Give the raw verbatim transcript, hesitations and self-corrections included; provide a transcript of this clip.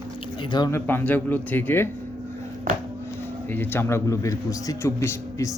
এই ধরনের পাঞ্জাগুলো থেকে এই যে চামড়াগুলো বের করছি, চব্বিশ পিস।